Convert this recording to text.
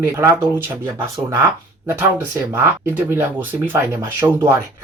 နှစ်ဖလားသုံးလုံးချန်ပီယံဘာစီလိုနာ2010မှာအင်တာမီလန်ကိုဆီမီဖိုင်နယ်မှာရှုံးသွားတယ်။